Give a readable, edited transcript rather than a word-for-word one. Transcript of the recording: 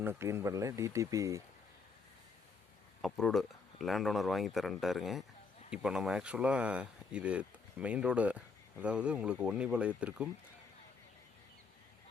இன்னும் க்ளீன் பண்ணல. DTP approved land owner வாங்கி தரேன்ட்டாருங்க. இப்போ நம்ம ஆக்சுவலாக இது மெயின் ரோடு, அதாவது உங்களுக்கு ஒன்னிபாளையத்திற்கும்.